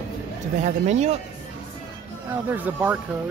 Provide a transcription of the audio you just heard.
Do they have the menu up? Oh, there's the barcode.